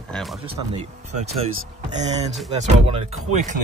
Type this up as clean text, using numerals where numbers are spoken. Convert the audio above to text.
I've just done the photos, and that's why I wanted to quickly